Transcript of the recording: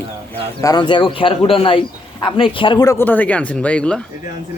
কারণ যে এখন খেরকুটা নাই। আপনি খেরকুটা কোথা থেকে আনছেন ভাই এগুলা? এটা আনছি।